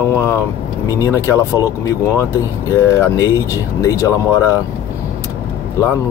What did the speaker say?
Uma menina que ela falou comigo ontem, é a Neide. Neide, ela mora lá no